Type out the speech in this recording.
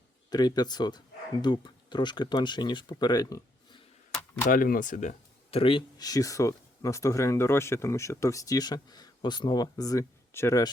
3500. Дуб трошки тонший, ніж попередній. Далі в нас іде 3600. На 100 гривень дорожче, тому що товстіша основа з черешні.